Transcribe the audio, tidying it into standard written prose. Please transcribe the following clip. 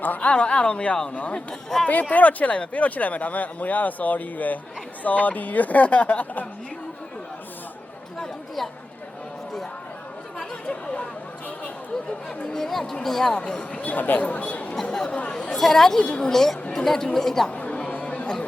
အဲ့တော့မရအောင်နော်ပေးတော့ချစ်လိုက်မယ်ပေးတော့ချစ်လိုက်မယ်ဒါပေမဲ့အမွေကတော့ sorry ပဲ sorry သူကဒုတိယဒုတိယ ဘာလို့ချစ်ဖို့လဲ ငယ်ငယ်ကတူနေရတာပဲ။ ဟုတ်တယ်။ ဆယ်တန်းထိတူတူလေးသူနဲ့တူတူအိတ်တာအဲ့လို။